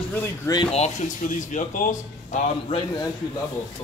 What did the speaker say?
Really great options for these vehicles, right in the entry level. So.